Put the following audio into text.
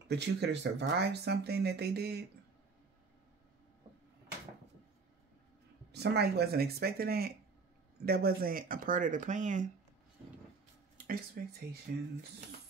But you could have survived something that they did. Somebody wasn't expecting that. That wasn't a part of the plan. Expectations.